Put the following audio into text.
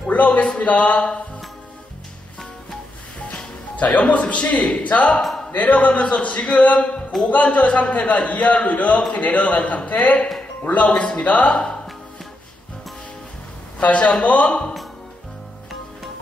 올라오겠습니다. 자, 옆모습 시작! 내려가면서 지금 고관절 상태가 ER로 이렇게 내려간 상태 올라오겠습니다. 다시 한번.